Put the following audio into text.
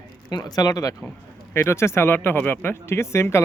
সালোয়ারটা দেখো, এটা হচ্ছে সালোয়ারটা হবে আপনার, ঠিক আছে, সেম কালার।